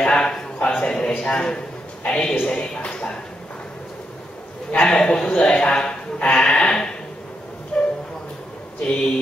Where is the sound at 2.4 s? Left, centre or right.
Left.